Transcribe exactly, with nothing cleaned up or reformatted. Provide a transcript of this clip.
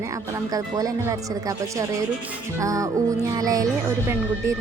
അപ്പോൾ നമുക്കതുപോലെ തന്നെ വരച്ചെടുക്കാം. അപ്പോൾ ചെറിയൊരു ഊഞ്ഞാലയിൽ ഒരു പെൺകുട്ടി.